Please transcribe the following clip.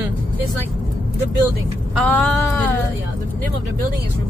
It's like the building. Ah. Yeah, the name of the building is.